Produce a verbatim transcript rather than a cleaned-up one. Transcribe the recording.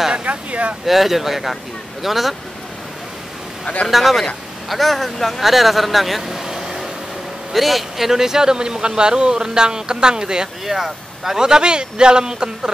Jalan kaki ya. Ya, jangan pakai kaki. Bagaimana, San? Ada rendang apa nih? Ada rendang. Ada rasa rendang ya. Jadi Indonesia udah menemukan baru rendang kentang gitu ya. Iya. Tadinya... Oh, tapi dalam.